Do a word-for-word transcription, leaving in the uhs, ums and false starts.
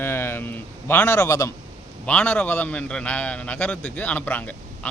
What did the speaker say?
வானரவதம் வானரவதம் என்ற ந நகரத்துக்கு அனுப்புகிறாங்க.